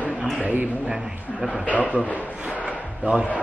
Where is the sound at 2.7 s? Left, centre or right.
Right.